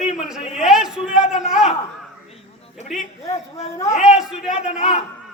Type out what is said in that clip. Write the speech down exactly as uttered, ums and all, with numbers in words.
மனுஷன். ஏ சுவேதனா, எப்படி? ஏ சுவேதனா. ஏ சுவேதனா.